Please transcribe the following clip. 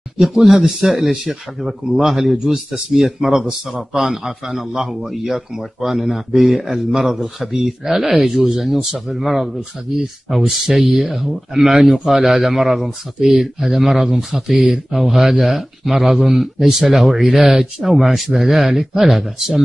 يقول هذا السائل يا شيخ حفظكم الله، هل يجوز تسمية مرض السرطان عافانا الله وإياكم وإخواننا بالمرض الخبيث؟ لا، لا يجوز أن يوصف المرض بالخبيث أو السيء، أما أن يقال هذا مرض خطير، هذا مرض خطير، أو هذا مرض ليس له علاج أو ما أشبه ذلك فلا بأس.